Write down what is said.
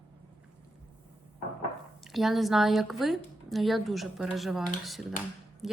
Я не знаю, як ви, але я дуже переживаю завжди.